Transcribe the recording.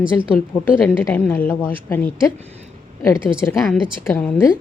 மஞ்சள் தூள் போட்டு 2 டைம் நல்லா வாஷ் பண்ணிவிட்டு எடுத்து வச்சுருக்கேன். அந்த சிக்கனை வந்து.